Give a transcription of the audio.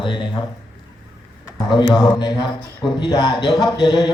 เลยนะครับ เรามีคนนะครับ คุณธิดาเดี๋ยวครับเดี๋ยวเดี๋ยว